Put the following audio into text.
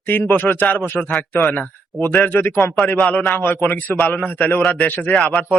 3 বছর 4 বছর থাকতে হয় না। ওদের যদি কোম্পানি ভালো না হয়, কোনো কিছু ভালো না হয়, তাহলে ওরা দেশে যেয়ে আবার।